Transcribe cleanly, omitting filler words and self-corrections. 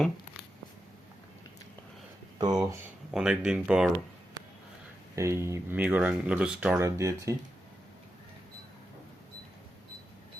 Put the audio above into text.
তো অনেক দিন পর এই মিগোরাং নুডলসটা অর্ডার দিয়েছি।